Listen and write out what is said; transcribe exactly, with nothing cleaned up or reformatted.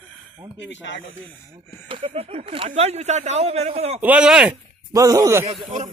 बस भाई बस हो गया।